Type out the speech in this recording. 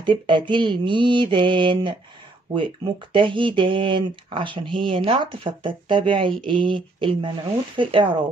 هتبقى تلميذان ومجتهدان، عشان هي نعت فبتتبع الايه؟ المنعوت في الإعراب.